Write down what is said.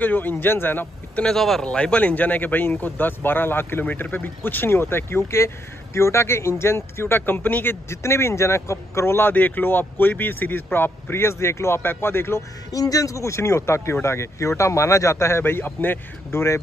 के जो इंजन है ना, इतने ज़्यादा रिलायबल इंजन है कि भाई इनको 10-12 लाख किलोमीटर पे भी कुछ नहीं होता है, क्योंकि टोयोटा के engine, Toyota company के जितने भी इंजन है, कोरोला देख लो आप, कोई भी सीरीज पर, आप प्रियस देख लो, आप एक्वा देख लो, इंजन को कुछ नहीं होता टोयोटा के। टोयोटा माना जाता है भाई अपने